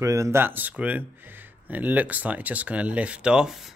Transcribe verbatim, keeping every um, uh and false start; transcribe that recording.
Screw and that screw. And it looks like it's just gonna lift off.